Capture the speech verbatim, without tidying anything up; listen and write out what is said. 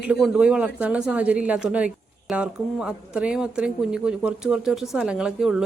വീട്ടിൽ കൊണ്ടുപോയി വളർത്താനുള്ള സാഹചര്യം ഇല്ലാത്തതുകൊണ്ടായിരിക്കും എല്ലാവർക്കും അത്രയും അത്രയും കുഞ്ഞു കുഞ്ഞു കുറച്ച് കുറച്ച് കുറച്ച് സ്ഥലങ്ങളൊക്കെ ഉള്ളൂ.